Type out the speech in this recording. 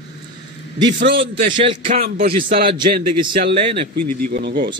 Di fronte c'è il campo, ci sta la gente che si allena e quindi dicono cose.